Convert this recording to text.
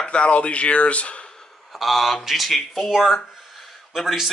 That all these years. GTA 4, Liberty City.